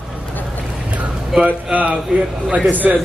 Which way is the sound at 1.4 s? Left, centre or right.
Right.